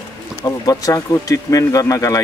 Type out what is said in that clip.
अब बच्चाको ट्रिटमेन्ट गर्नका लागि।